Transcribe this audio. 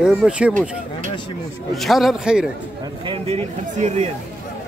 ماشي مشكل. ماشي مشكل. شحال هاد الخيرات؟ هاد الخير دايرين 50 ريال.